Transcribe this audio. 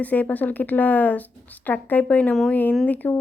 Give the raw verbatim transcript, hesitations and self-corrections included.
సేపు అసలుకి ఇట్లా స్ట్రక్ అయిపోయినాము. ఎందుకు?